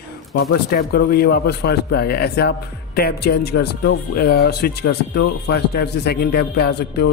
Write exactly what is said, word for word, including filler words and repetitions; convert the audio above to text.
वापस टैब करोगे ये वापस फर्स्ट पे आ गया। ऐसे आप टैब चेंज कर सकते हो, स्विच कर सकते हो, फर्स्ट टैब से सेकंड टैब पे आ सकते हो।